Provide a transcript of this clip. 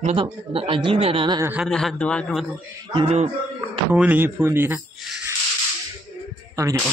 मतलब अजीब है ना, हर हर द्वार मतलब ये जो फूल ही फूल ही है। अभी।